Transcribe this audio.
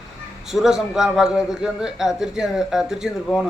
சூரசம்ஹாரம் பார்க்குறதுக்கு வந்து திருச்செந்தூர் போகணும்.